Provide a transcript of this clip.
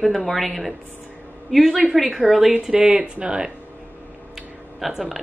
In the morning and it's usually pretty curly. Today it's not so much.